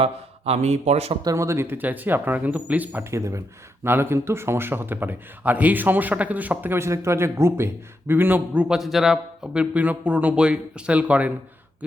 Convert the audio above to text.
আমি পরের সপ্তাহের মধ্যে নিতে চাইছি, আপনারা কিন্তু প্লিজ পাঠিয়ে দেবেন, নাহলে কিন্তু সমস্যা হতে পারে। আর এই সমস্যাটা কিন্তু সবথেকে বেশি দেখতে পাওয়া যায় গ্রুপে। বিভিন্ন গ্রুপ আছে যারা বিভিন্ন পুরনো বই সেল করেন।